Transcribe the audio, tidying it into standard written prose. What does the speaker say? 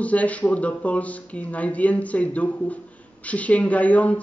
Zeszło do Polski najwięcej duchów przysięgających.